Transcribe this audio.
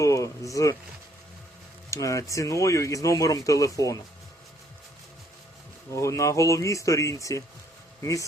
З ціною і з номером телефону. На головній сторінці. Місце.